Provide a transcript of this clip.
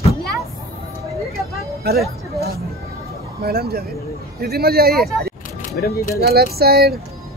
अरे मैडम जी आ गए। रिधिमा जी आइए। मैडम जी इधर। Left side.